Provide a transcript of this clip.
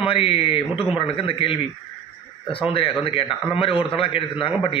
மாதிரி முத்துக்குமரனுக்கு இந்த கேள்வி சௌந்தர்யாவுக்கு வந்து கேட்டான். அந்த மாதிரி ஒருத்தவங்களாம் கேட்டுட்டு இருந்தாங்க. பட்.